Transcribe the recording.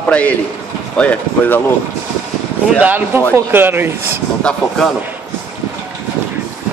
Pra ele. Olha que coisa louca. Não dá, não tá focando isso. Não tá focando?